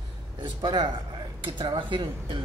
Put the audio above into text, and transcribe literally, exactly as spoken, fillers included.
Es para que trabaje el, el